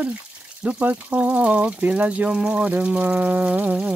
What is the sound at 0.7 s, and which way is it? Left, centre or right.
Speech, right.